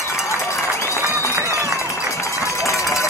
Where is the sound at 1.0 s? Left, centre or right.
Left.